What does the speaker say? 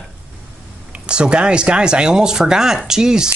So guys, I almost forgot. Jeez.